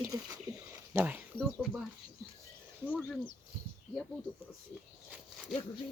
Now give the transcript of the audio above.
Давай. До побачення. Може, я буду просити. Як жити.